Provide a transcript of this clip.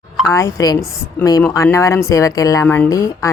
Hi friends, మేము అన్నవరం సేవకి వెళ్ళామండి.